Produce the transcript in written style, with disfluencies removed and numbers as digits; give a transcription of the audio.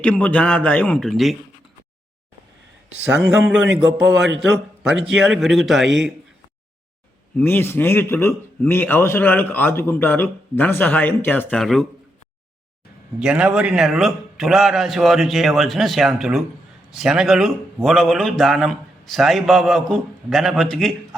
రెట్టింపు ధనాదాయం ఉంటుంది. సంఘంలోని గొప్పవారితో పరిచయాలు పెరుగుతాయి. మీ స్నేహితులు మీ అవసరాలకు ఆదుకుంటారు, ధన సహాయం చేస్తారు. జనవరి నెలలో తులారాశి వారు చేయవలసిన శాంతులు: శనగలు, ఉలవలు దానం, సాయిబాబాకు, గణపతికి.